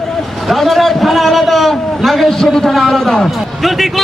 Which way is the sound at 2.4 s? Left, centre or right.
Centre.